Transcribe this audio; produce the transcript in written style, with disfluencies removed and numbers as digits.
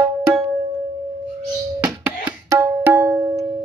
(no speech)